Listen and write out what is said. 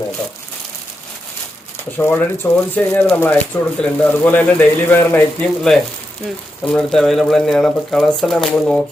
കേട്ടോ. പക്ഷെ ഓൾറെഡി ചോദിച്ചു കഴിഞ്ഞാൽ നമ്മൾ അയച്ചു കൊടുക്കലുണ്ട്. അതുപോലെ തന്നെ ഡെയിലി വെയർ നൈറ്റിയും അല്ലേ, നമ്മുടെ അടുത്ത് അവൈലബിൾ തന്നെയാണ്. അപ്പൊ കളേഴ്സ് എല്ലാം നമ്മൾ നോക്കി.